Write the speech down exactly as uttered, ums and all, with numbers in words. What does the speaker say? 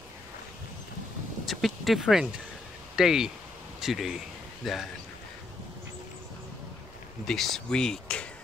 It's a bit different day today than this week.